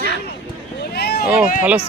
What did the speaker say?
ও ভালো।